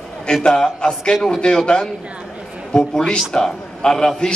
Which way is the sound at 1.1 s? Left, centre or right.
Centre.